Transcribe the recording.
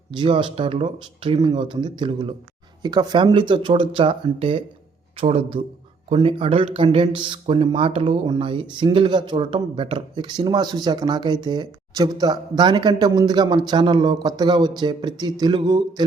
Jio హాట్స్టార్లో streaming అవుతుంది తెలుగులో. ఇక ఫ్యామిలీతో చూడొచ్చా అంటే చూడొద్దు. కొన్ని అడల్ట్ కంటెంట్స్, కొన్ని మాటలు ఉన్నాయి. సింగిల్గా చూడటం బెటర్. ఇక సినిమా చూశాక నాకైతే చెబుతా. దానికంటే ముందుగా మన ఛానల్లో కొత్తగా వచ్చే ప్రతి తెలుగు.